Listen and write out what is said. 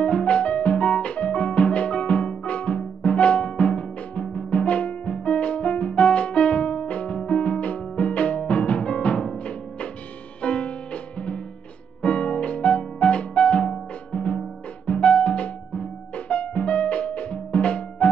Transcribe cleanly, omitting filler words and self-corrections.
(no speech)